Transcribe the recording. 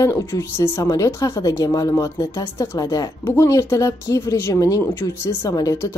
Uchuvchisiz samolyot haqidagi ma'lumotni tasdiqladi. Bugun ertalab Kiyev rejimining uchuvchisiz samolyoti.